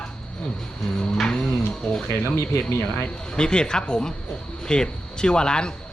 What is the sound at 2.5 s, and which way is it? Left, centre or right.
Speech, left.